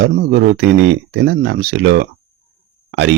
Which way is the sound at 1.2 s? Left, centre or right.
Right.